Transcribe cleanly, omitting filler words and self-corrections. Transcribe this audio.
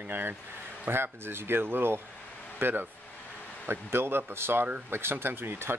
Iron. What happens is you get a little bit of like build up of solder. Like sometimes when you touch